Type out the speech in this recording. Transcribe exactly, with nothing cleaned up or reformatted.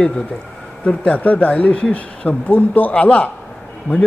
येत होते. तर त्याचं डायलिसिस संपून तो आला म्हणजे.